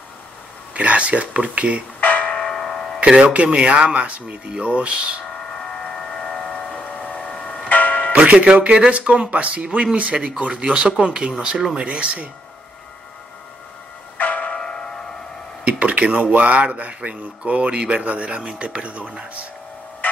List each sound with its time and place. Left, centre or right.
0.7 s speech: right
2.0 s music: left
2.3 s music: centre
3.4 s speech: right
5.5 s a sound: centre
6.5 s vehicle: left
7.2 s a sound: centre
7.7 s music: left
8.1 s music: right
8.5 s speech: right
11.8 s speech: right
14.1 s music: left
14.4 s music: centre
15.6 s speech: right